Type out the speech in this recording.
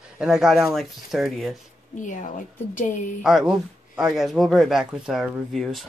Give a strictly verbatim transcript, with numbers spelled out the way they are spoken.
And I got down like the thirtieth. Yeah, like the day. Alright, we'll, alright guys, we'll be right back with our reviews.